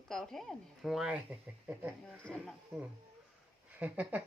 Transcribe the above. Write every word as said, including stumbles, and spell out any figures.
เก่าแท้นี่ ห่วย อยู่ซั่นเนาะ อืม